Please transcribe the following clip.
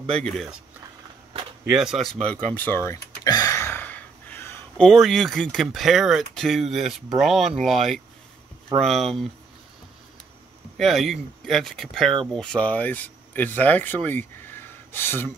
Big it is. Yes, I smoke. I'm sorry. Or you can compare it to this Braun light from, yeah, you can, that's a comparable size. It's actually